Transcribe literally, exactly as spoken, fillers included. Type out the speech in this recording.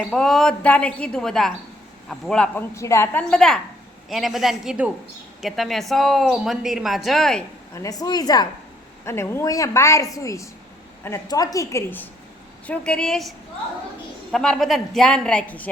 બધાને કીધું, બધા આ ભોળા પંખીડા હતા ને બધા, એને બધાને કીધું કે તમે સૌ મંદિરમાં જઈ અને સૂઈ જાઓ અને હું અહીંયા બહાર સૂઈશ અને ચોકી કરીશ. શું કરીશ? તમારે બધાને ધ્યાન રાખીશ.